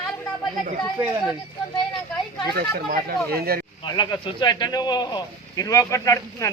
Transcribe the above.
మళ్ళా స్విచ్ అయితే 21 నడుపుతున్నాను.